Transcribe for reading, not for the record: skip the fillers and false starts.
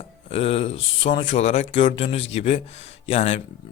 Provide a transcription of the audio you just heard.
Sonuç olarak gördüğünüz gibi yani.